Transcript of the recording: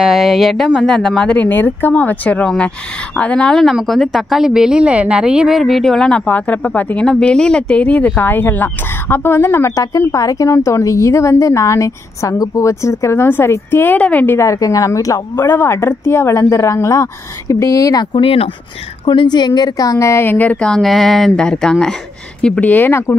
இடம் வந்து அந்த மாதிரி நெருக்கமாக வச்சிடுறோங்க. அதனால் நமக்கு வந்து தக்காளி வெளியில் நிறைய பேர் வீடியோலாம் நான் பார்க்குறப்ப பார்த்தீங்கன்னா வெளியில் தெரியுது காய்கள்லாம். அப்போ வந்து நம்ம டக்குன்னு பறிக்கணும்னு தோணுது. இது வந்து நான் சங்குப்பூ வச்சுருக்கிறதும் சரி, தேட வேண்டியதாக இருக்குங்க. நம்ம வீட்டில் அவ்வளவு அடர்த்தியாக வளர்ந்துடுறாங்களா, இப்படியே நான் குனியணும். குனிஞ்சு எங்கே இருக்காங்க எங்கே இருக்காங்க, இந்தா இருக்காங்க, இப்படியே நான்.